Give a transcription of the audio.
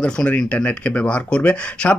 ফোনের ইন্টারনেটকে ব্যবহার করবে। সাথে।